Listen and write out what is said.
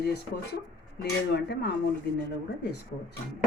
చేసుకోవచ్చు, లేదు అంటే మామూలు గిన్నెలో కూడా చేసుకోవచ్చు అండి.